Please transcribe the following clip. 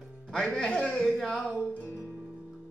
Ay, bella.